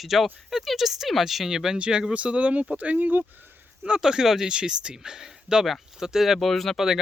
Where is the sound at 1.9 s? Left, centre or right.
Right.